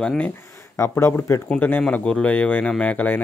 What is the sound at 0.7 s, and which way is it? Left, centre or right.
Speech, left.